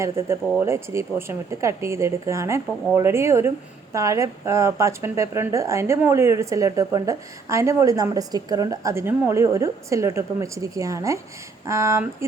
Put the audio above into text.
നേരത്തെ പോലെ ഇച്ചിരി പോർഷൻ വിട്ട് കട്ട് ചെയ്തെടുക്കുകയാണ്. ഇപ്പം ഓൾറെഡി ഒരു താഴെ പാച്ച്മെൻറ്റ് പേപ്പറുണ്ട്, അതിന്റെ മുകളിൽ ഒരു സെല്ലോ ടേപ്പുണ്ട്, അതിന്റെ മുകളിൽ നമ്മുടെ സ്റ്റിക്കറുണ്ട്, അതിനും മുകളിൽ ഒരു സെല്ലോ ടേപ്പും വെച്ചിരിക്കുകയാണ്.